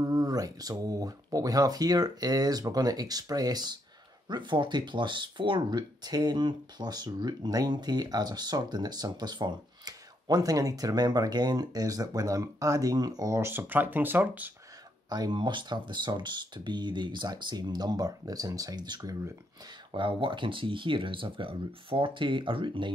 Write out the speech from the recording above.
Right, so what we have here is we're going to express root 40 plus 4 root 10 plus root 90 as a surd in its simplest form. One thing I need to remember again is that when I'm adding or subtracting surds, I must have the surds to be the exact same number that's inside the square root. Well, what I can see here is I've got a root 40, a root